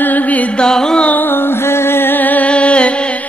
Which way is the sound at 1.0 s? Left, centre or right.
Left.